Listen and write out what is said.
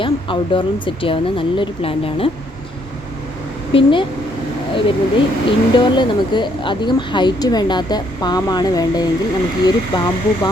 ഔട്ട്ഡോറിലും set ചെയ്യാവുന്ന നല്ലൊരു പ്ലാന്റാണ്. പിന്നെ വരുന്നത് ഇൻഡോറിൽ നമുക്ക് അധികം ഹൈറ്റ് വേണ്ടാത്ത പാമാണ് വേണ്ടതെങ്കിൽ നമുക്ക് ഈ ഒരു ബാംബു പാം.